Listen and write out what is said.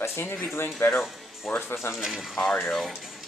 I seem to be doing better, worse with them than Lucario.